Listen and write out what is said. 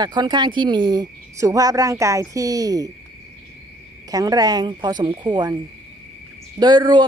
ค่อนข้างที่มีสุขภาพร่างกายที่ แข็งแรงพอสมควร โดยรวม